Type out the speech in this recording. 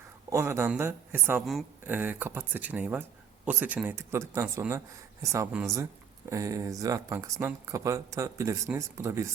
Oradan da hesabımı kapat seçeneği var. O seçeneğe tıkladıktan sonra hesabınızı Ziraat Bankası'ndan kapatabilirsiniz. Bu da bir